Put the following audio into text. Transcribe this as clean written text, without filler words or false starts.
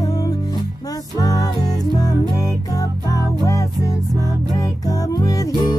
My smile is my makeup I wear since my breakup with you.